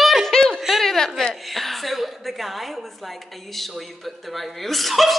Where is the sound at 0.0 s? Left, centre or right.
Centre.